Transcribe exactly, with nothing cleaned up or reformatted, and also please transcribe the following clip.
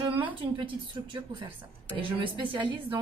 Je monte une petite structure pour faire ça. Et je me spécialise dans